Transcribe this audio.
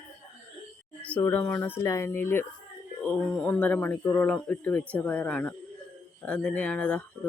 Pseudomonas ലായനിയിൽ 1.5 മണിക്കൂറോളം ഇട്ട് വെച്ച പയറാണ്. അതിനെയാണിതാ.